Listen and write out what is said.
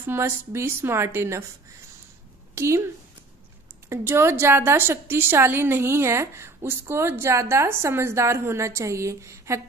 Must be smart enough, कि जो ज़्यादा शक्तिशाली नहीं है उसको ज़्यादा समझदार होना चाहिए।